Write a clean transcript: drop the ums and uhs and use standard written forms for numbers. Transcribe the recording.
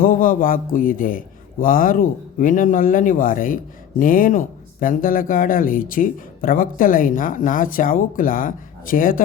యెహోవా వాక్కు ఇదే, వారు విననొల్లని వారై నేను పెందలకాడ లేచి ప్రవక్తలైన నా సేవకుల చేత.